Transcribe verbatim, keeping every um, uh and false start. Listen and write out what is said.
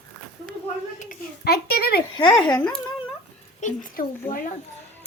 আরেকটা দেবে? হ্যাঁ হ্যাঁ, না না না। এই তো বলো।